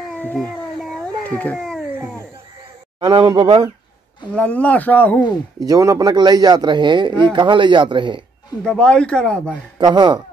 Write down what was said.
जी। ठीक है। क्या नाम है बाबा? लल्ला साहू। जौन अपना के ले जात रहे, ये कहाँ ले जात रहे? दवाई करावे। कहाँ?